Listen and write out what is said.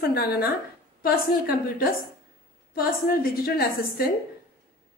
பண்ணுறாங்கன்னா personal computers, personal digital assistant.